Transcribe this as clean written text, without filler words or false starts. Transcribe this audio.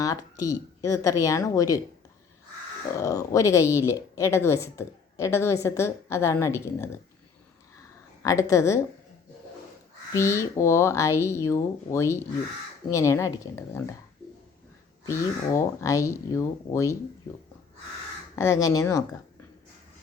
R T. ഇത് ഇത്രയാണ് ഒരു കയ്യിൽ ഇടതുവശത്ത് അതാണ് അടിക്കുന്നത്. അടുത്തത് POIUYU ഇങ്ങനെയാണ് അടിക്കേണ്ടത്. കണ്ട, POIUYU. അതെങ്ങനെയെന്ന് നോക്കാം.